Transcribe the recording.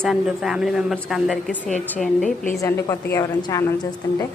And family మెంబర్స్కి అందరికీ share చేయండి ప్లీజ్ అండి. కొత్తగా ఎవరైనా ఛానల్ చూస్తుంటే.